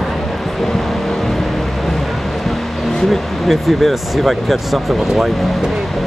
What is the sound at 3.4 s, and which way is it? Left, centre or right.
Speech, centre.